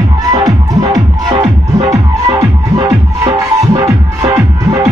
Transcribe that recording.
(no speech)